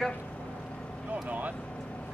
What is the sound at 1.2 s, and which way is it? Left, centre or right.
Speech, right.